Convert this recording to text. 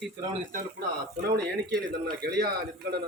ಚುನಾವಣೆ ನಿಂತಾಗಲೂ ಕೂಡ ಆ ಚುನಾವಣೆ ಎಣಿಕೆಯಲ್ಲಿ ನನ್ನ ಗೆಳೆಯ ನಿಂತ್ಕೊಂಡ.